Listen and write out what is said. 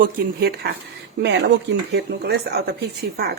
บ่กินเผ็ดค่ะ แม่ลาวบ่กินเผ็ด หนูก็เลยสิเอาแต่พริกชี้ฟ้า